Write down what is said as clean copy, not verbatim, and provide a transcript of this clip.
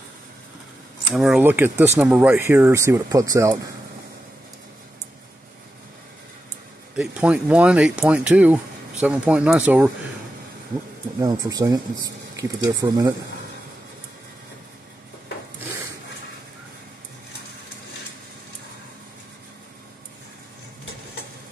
And we're going to look at this number right here, see what it puts out. 8.1, 8.2, 7.9, so we're went down for a second. Let's keep it there for a minute.